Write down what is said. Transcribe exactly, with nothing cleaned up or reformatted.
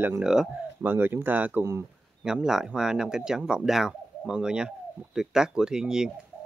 Lần nữa mọi người chúng ta cùng ngắm lại hoa năm cánh trắng vọng đào mọi người nha, một tuyệt tác của thiên nhiên.